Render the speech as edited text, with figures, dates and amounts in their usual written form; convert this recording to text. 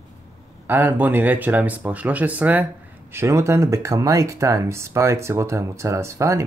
הלאה, בואו נראה את שאלה מספר 13. שואלים אותנו בכמה יקטן מספר היצירות הממוצע לאספן.